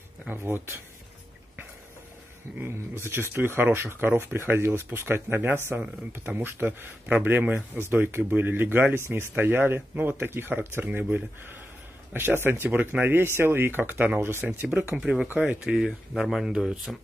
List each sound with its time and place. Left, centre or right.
0.3 s speech: right
2.6 s speech: right
15.0 s speech: centre